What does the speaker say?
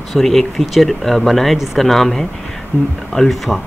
एक फीचर बना है जिसका नाम है अल्फ़ा।